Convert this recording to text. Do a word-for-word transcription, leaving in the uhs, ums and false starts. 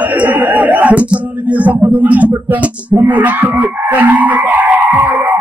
యువతరానికి సంపద విడిచిపెట్టాం. శ్రమ, రక్తము, కన్నీళ్లు తప్ప.